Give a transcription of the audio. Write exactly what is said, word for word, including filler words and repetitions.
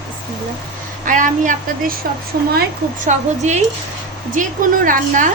বিসমিল্লাহ। আর আমি আপনাদের সব সময় খুব সহজেই যে কোনো রান্না।